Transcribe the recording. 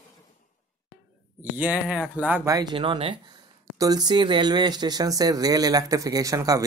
ये हैं अखलाक भाई, जिन्होंने तुलसी रेलवे स्टेशन से रेल इलेक्ट्रिफिकेशन का।